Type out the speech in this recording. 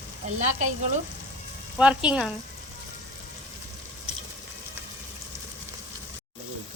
എല്ലാ കൈകളും വർക്കിംഗ് ആണ്.